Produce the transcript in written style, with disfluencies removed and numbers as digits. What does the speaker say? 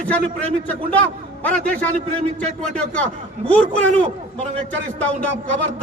దేశాన్ని ప్రేమించకుండా మన దేశాన్ని ప్రేమించేటువంటి యొక్క మూర్ఖులను మనం హెచ్చరిస్తా ఉన్నాం.